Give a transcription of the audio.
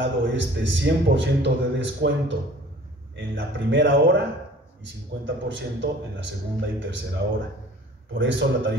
Este 100% de descuento en la primera hora y 50% en la segunda y tercera hora. Por eso la tarifa.